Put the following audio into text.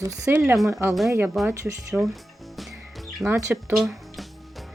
Зусиллями, але я бачу, що начебто.